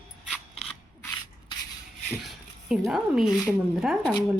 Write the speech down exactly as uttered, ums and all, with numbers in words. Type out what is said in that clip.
ఇలా మీ ఇంటి ముందర రంగులు.